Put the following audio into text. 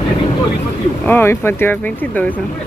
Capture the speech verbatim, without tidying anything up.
É vinte e dois infantil. Ó, o infantil é vinte e dois, né?